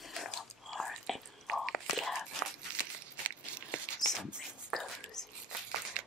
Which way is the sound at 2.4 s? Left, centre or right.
Right.